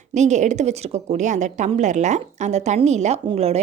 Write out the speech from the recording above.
நீங்கள் எடுத்து வச்சுருக்கக்கூடிய அந்த டம்ளரில் அந்த தண்ணியில் உங்களுடைய